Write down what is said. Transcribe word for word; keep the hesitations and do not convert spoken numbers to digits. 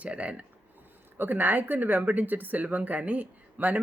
ఆయన. ఒక నాయకుడిని వెంబడించడం సులభం, కానీ మనం.